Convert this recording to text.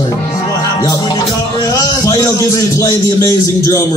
Yep. Fido gets to play the amazing drummer.